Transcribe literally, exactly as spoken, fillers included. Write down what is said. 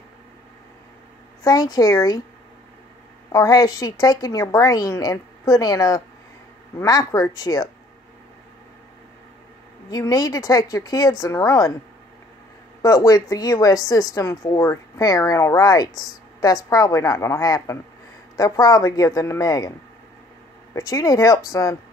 Think, Harry. Or has she taken your brain and put in a microchip? You need to take your kids and run. But with the U S system for parental rights, that's probably not gonna happen. They'll probably give them to Meghan. But you need help, son.